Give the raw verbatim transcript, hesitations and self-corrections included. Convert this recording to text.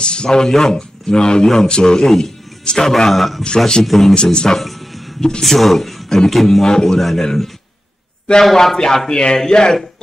I was young, you know, I was young, so hey, stuff about flashy things and stuff. So I became more older and then. Sɛ wate aseɛ, yes.